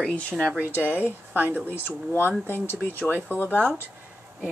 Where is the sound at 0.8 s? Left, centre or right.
Left.